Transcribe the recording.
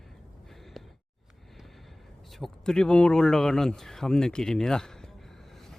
족두리봉으로 올라가는 암릉길입니다.